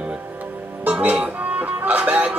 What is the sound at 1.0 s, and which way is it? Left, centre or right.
Music, right.